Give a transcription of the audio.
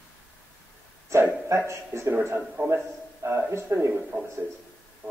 So fetch is going to return a promise. Who's familiar with promises?